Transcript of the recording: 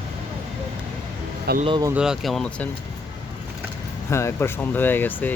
Hello বন্ধুরা, কেমন আছেন? হ্যাঁ, একবার সন্ধ্যা হয়ে গেছে।